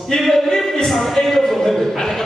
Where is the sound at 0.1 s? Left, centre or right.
Left.